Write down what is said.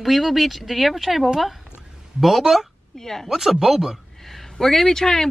We will be, did you ever try boba? Boba? Yeah. What's a boba? We're going to be trying